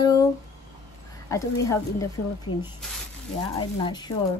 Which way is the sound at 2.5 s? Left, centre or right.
Left.